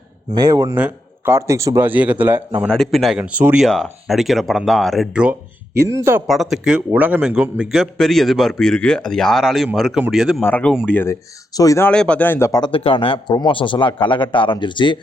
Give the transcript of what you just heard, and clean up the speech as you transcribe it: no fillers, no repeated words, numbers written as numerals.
மே 1 கார்த்திக் சுப்புராஜ் இயக்கத்தில் நம்ம நடிப்பு நாயகன் சூர்யா நடிக்கிற படம் தான் ரெட்ரோ. இந்த படத்துக்கு உலகமெங்கும் மிகப்பெரிய எதிர்பார்ப்பு இருக்குது. அது யாராலையும் மறுக்க முடியாது, மறக்கவும் முடியாது. ஸோ இதனாலே பார்த்தீங்கன்னா இந்த படத்துக்கான ப்ரொமோஷன்ஸ் எல்லாம் களைகட்ட ஆரம்பிச்சிருச்சு.